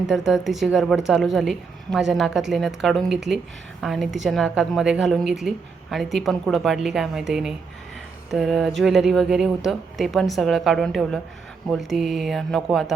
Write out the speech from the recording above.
नंतर तर तिची गडबड चालू झाली. माझ्या नाकातली नथ काढून घेतली आणि तिच्या नाकातमध्ये घालून घेतली आणि ती पण कुठं पाडली काय माहिती नाही. तर ज्वेलरी वगैरे होतं ते पण सगळं काढून ठेवलं. बोलती नको आता.